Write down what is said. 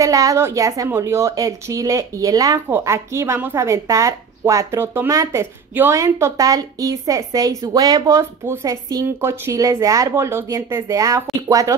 Este lado ya se molió el chile y el ajo. Aquí vamos a aventar 4 tomates. Yo en total hice 6 huevos, puse 5 chiles de árbol, 2 dientes de ajo y 4